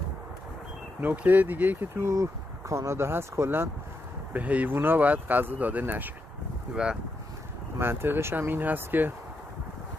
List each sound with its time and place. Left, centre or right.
1.0 s speech: right
2.0 s speech: right
4.3 s speech: centre
6.7 s speech: centre
7.8 s speech: right